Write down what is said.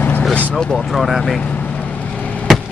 Got a snowball thrown at me.